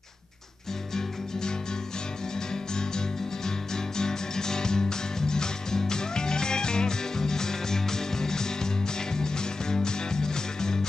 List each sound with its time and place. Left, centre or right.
3.4 s music: left